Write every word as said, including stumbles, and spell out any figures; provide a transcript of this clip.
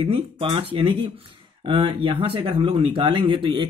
कितनी? पांच। यानी कि यहां से अगर हम लोग निकालेंगे तो एक।